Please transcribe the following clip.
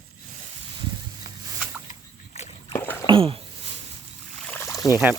นี่ครับ